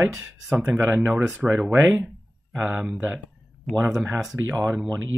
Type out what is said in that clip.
Something that I noticed right away, that one of them has to be odd and one